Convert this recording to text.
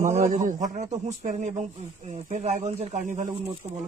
ঘটনা তো হুঁশ ফেরেনি এবং ফের রায়গঞ্জের কার্নিভালে উন্মত্ত।